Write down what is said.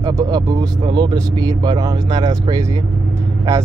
a boost, a little bit of speed, but it's not as crazy as